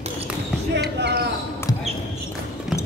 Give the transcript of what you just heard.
Shit 啦！